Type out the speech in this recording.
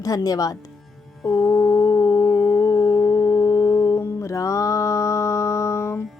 धन्यवाद। ओम राम।